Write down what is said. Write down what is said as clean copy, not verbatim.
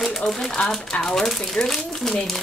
We open up our Fingerlings Mini.